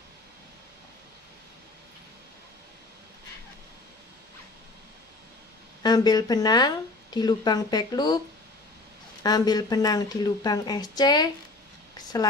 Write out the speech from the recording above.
Ambil benang di lubang back loop, ambil benang di lubang SC.